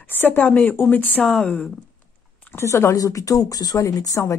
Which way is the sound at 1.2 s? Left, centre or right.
Centre.